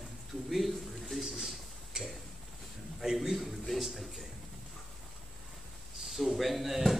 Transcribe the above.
To will replaces can. I will replace I can. So when